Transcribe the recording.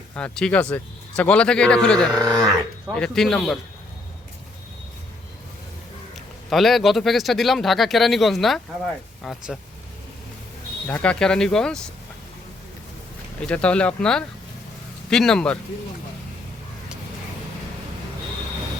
হ্যাঁ, ঠিক আছে। আচ্ছা, গলা থেকে এটা খুলে দেন। এটা 3 নম্বর। তাহলে গত প্যাকেজটা দিলাম ঢাকা কেরানীগঞ্জ না? হ্যাঁ ভাই। আচ্ছা, ঢাকা কেরানীগঞ্জ, এটা তাহলে আপনার 3 নম্বর। 3 নম্বর।